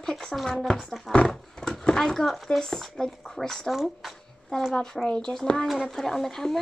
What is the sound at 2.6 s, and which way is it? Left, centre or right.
Speech, centre.